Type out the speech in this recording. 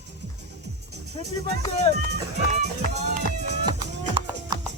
Happy birthday.